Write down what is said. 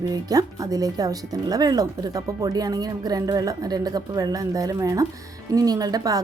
ഉപയോഗിക്കാം. അതിലേക്ക് ആവശ്യത്തിനുള്ള വെള്ളവും, ഒരു കപ്പ് പൊടിയാണെങ്കിൽ നമുക്ക് 2 കപ്പ് വെള്ളം എന്തായാലും വേണം. ഇനി നിങ്ങളുടെ